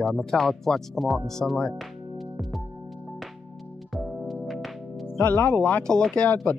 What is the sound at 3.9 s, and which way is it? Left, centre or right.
Music, centre.